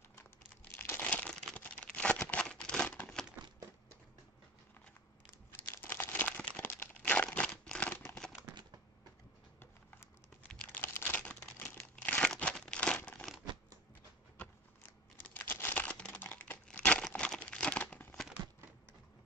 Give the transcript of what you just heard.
(no speech)